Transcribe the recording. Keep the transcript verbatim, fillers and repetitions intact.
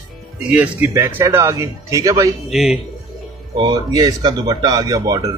ये इसकी back side आ गई, ठीक है भाई। जी। और ये इसका दुपट्टा आ गया बॉर्डर।